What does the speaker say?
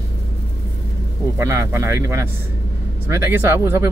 Oh, panas, panas hari ni panas. Sebenarnya tak kisah pun siapa.